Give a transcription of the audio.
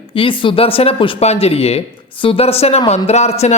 ഈ സുദർശന പുഷ്പാഞ്ജലിയെ സുദർശന മന്ത്രാർച്ചന